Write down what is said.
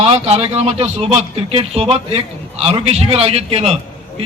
कार्यक्रमाच्या सोबत, क्रिकेट सोबत एक आरोग्य शिबिर आयोजित केलं की.